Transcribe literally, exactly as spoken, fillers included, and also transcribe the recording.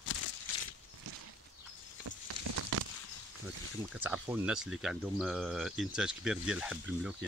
كما كتعرفوا الناس اللي كان عندهم إنتاج كبير ديال حب الملوك.